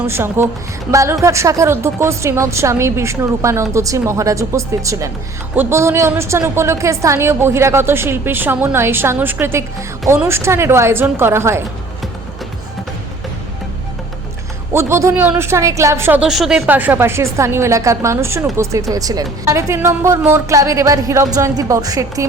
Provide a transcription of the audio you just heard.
সংঘ বালুরঘাট শাখার অধ্যক্ষ শ্রীমৎ স্বামী বিষ্ণু রূপানন্দজি মহারাজ উপস্থিত ছিলেন। উদ্বোধনী অনুষ্ঠান উপলক্ষে স্থানীয় বহিরাগত শিল্পীর সমন্বয়ে সাংস্কৃতিক অনুষ্ঠানেরও আয়োজন করা হয়। উদ্বোধনী অনুষ্ঠানে ক্লাব সদস্যদের পাশাপাশি স্থানীয় এলাকার মানুষজন উপস্থিত হয়েছিলেন। 3.5 নম্বর মোড় ক্লাবের এবার হীরক জয়ন্তী বর্ষের থিম।